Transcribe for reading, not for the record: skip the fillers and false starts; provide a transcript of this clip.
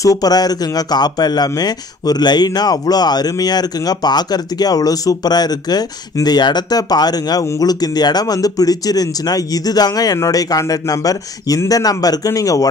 சூப்பராக இருக்குங்க. காப்பை எல்லாமே ஒரு லைனாக அவ்வளோ அருமையாக இருக்குங்க. பார்க்குறதுக்கே அவ்வளோ சூப்பராக இருக்குது. இந்த இடத்த பாருங்கள். உங்களுக்கு இந்த இடம் வந்து பிடிச்சிருந்துச்சுன்னா இதுதாங்க என்னுடைய கான்டாக்ட் நம்பர். இந்த நம்பருக்கு நீங்கள்